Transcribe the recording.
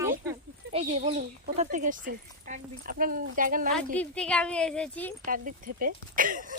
এই যে বলুন, কোথা থেকে এসেছেন? আপনার জায়গার নাম কি? কাকদ্বীপ থেকে আমি এসেছি। কাকদ্বীপ থেকে।